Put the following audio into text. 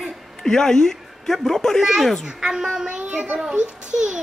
E aí quebrou a parede mesmo. A mamãe era pequena.